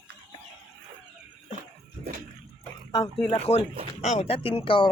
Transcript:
เอาทีละคน เอาจัสตินก่อน